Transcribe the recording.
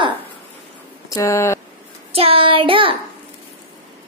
ચઢ.